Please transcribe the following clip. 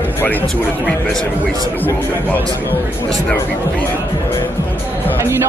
Fighting two of the three best heavyweights in the world in boxing. This will never be repeated. And you know.